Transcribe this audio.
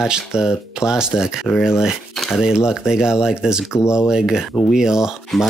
The plastic, really. I mean, look, they got like this glowing wheel.